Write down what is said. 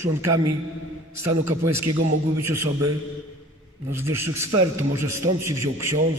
Członkami stanu kapłańskiego mogły być osoby z wyższych sfer. To może stąd się wziął ksiądz.